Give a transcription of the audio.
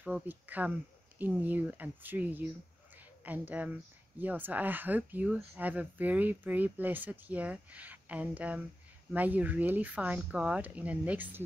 Will become in you and through you. And yeah, so I hope you have a very, very blessed year, and may you really find God in a next.